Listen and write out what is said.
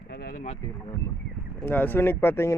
அதை மாற்றிக்கலாம். இந்த அஸ்வினிக்கு பார்த்தீங்கன்னா.